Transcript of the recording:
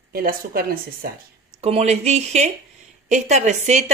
El azúcar necesaria. Como les dije, esta receta